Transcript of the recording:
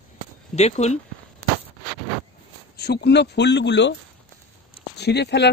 দেখুন, শুকনো ফুলগুলো ছিঁড়ে ফেলার।